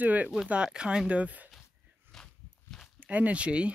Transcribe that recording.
Do it with that kind of energy.